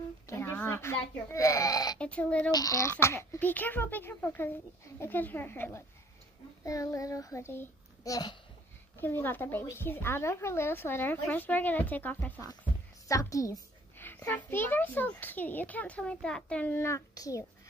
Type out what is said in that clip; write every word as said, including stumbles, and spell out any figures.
Get off. It's a little bear sweater. Be careful, be careful, because it could hurt her. Look. Little, little hoodie. Okay, we got the baby. She's out of her little sweater. First, we're going to take off her socks. Sockies. Her feet are so cute. You can't tell me that they're not cute.